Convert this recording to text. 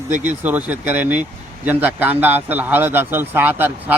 देखील सर्व शेतकऱ्यांनी ज्यांचा कांदा असेल, हळद असेल, 6 तारीख 7.